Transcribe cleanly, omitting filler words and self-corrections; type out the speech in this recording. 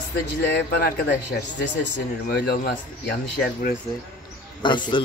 Pasta cila yapan arkadaşlar, size sesleniyorum, öyle olmaz. Yanlış yer burası.